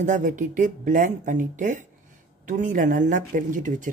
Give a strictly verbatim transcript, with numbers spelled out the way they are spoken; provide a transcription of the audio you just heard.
இதாக வெட்டிட்டு பிளெண்ட் பண்ணிவிட்டு துணியில் நல்லா பிழிஞ்சிட்டு வச்சிருக்கேன்.